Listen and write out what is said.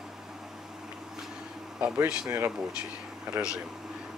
Обычный рабочий режим.